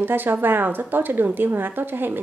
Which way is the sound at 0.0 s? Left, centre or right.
Right.